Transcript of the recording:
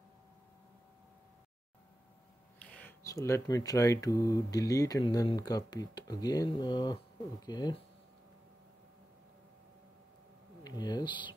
So let me try to delete and then copy it again. Okay, yes.